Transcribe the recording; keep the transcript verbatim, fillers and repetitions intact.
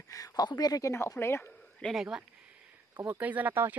Họ không biết đâu cho nên họ không lấy đâu. Đây này các bạn. Có một cây rất là to chưa?